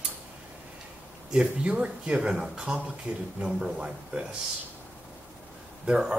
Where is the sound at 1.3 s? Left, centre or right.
Centre.